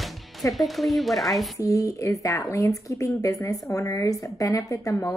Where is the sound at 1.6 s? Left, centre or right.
Left.